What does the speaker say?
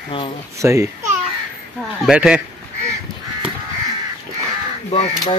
हाँ। सही। बैठे। बस।